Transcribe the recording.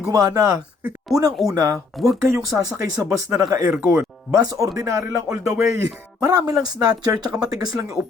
Gumana. Unang-una, huwag kayong sasakay sa bus na naka-aircon. Bus ordinary lang all the way. Marami lang snatcher tsaka matigas lang yung upuan.